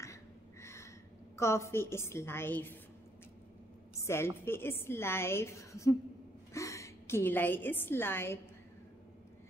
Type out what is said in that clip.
Coffee is life. Selfie is life. Kilay is life.